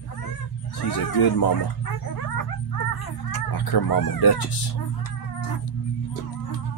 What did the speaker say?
She's a good mama. Like her mama Duchess.